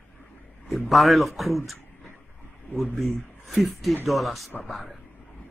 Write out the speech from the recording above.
A barrel of crude would be $50 per barrel.